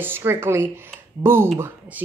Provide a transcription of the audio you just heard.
Strictly boob. She